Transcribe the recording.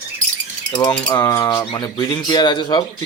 এবং মানে breeding pair আছে সব।